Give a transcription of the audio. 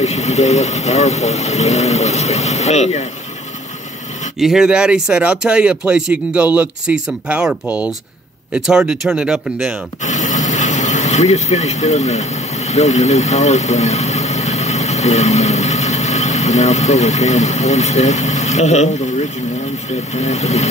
You can go look at power poles are interesting. Huh. Yeah. You hear that? He said, I'll tell you a place you can go look to see some power poles. It's hard to turn it up and down. We just finished building the new power plant in the Mount Provo Canyon, Olmsted. The old original Olmsted plant that was